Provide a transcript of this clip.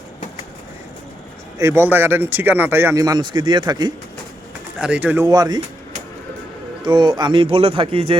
এই বলদা গার্ডেন ঠিকানাটাই আমি মানুষকে দিয়ে থাকি। আর এটা হলো ওয়ারি। তো আমি বলে থাকি যে